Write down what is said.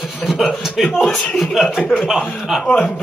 What are you doing?